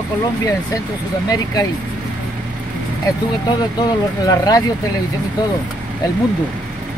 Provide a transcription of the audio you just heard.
Colombia, en Centro, Sudamérica, y estuve todo, la radio, televisión y todo el mundo.